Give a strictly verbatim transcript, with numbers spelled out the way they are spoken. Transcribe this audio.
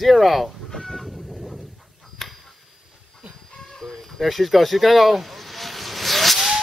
Zero. There she goes. She's gonna go.